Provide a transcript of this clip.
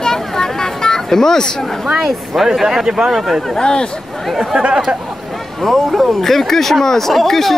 Hey, Maas! Mais. Mais, jij gaat je baan opeten. Mais. Geef een kusje, Maas. Een kusje.